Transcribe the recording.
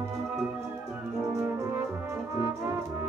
(no speech)